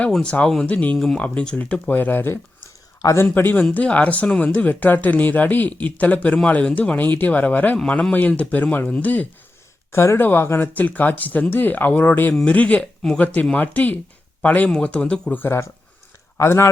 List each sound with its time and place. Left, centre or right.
0.1 s speech: centre; by 2.4 s left
3.5 s speech: centre
9.9 s speech: left; by 15.4 s centre
15.4 s speech: left